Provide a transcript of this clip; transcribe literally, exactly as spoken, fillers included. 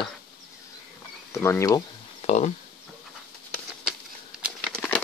The manual for them.